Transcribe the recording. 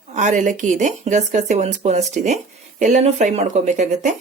6 ಏಲಕ್ಕಿ ಇದೆ, ಗಸಗಸೆ 1 ಸ್ಪೂನ್ ಅಷ್ಟಿದೆ. ಎಲ್ಲನೂ ಫ್ರೈ ಮಾಡ್ಕೋಬೇಕಾಗತ್ತೆ.